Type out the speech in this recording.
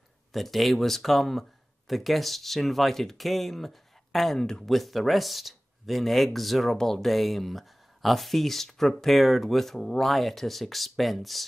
The day was come, the guests invited came, and with the rest, the inexorable dame. A feast prepared with riotous expense.